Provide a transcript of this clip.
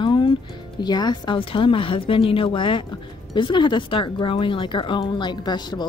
Yes, I was telling my husband, you know what? We're just gonna have to start growing like our own like vegetables.